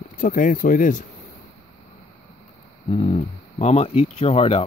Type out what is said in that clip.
It's okay. It's the way it is. Mama, eat your heart out.